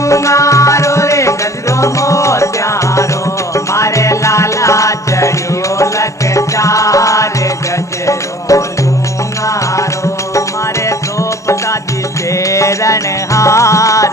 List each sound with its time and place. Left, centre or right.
0.0 s music: left
10.9 s music: left